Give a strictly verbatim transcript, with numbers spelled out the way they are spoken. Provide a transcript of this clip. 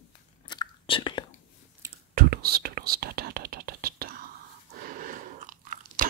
Toodaloo. Toodles, toodles, ta ta ta ta ta ta ta.